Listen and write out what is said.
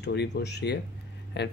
Story was shared and.